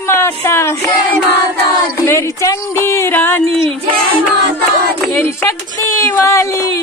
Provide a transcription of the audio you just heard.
माता, जय माता दी। मेरी चंडी रानी, जय माता दी। मेरी शक्ति वाली।